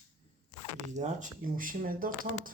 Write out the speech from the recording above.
Widać i musimy dotąd.